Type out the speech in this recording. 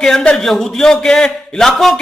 के अंदर यहूदियों के इलाकों।